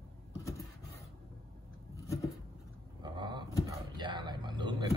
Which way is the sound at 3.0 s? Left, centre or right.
Centre.